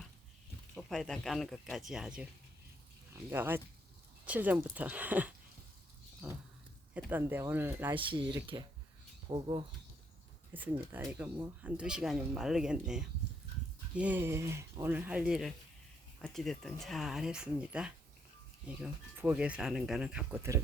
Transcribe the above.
소파에다 까는 것까지 아주 며칠 전부터 했던데 오늘 날씨 이렇게 보고 했습니다. 이거 뭐 한두 시간이면 마르겠네요. 예, 오늘 할 일을 어찌됐든 잘 했습니다. 이거 부엌에서 하는 거는 갖고 들어가.